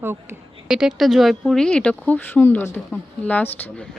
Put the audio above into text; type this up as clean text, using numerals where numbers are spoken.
ওকে, এটা একটা জয়পুরি, এটা খুব সুন্দর দেখুন, লাস্ট।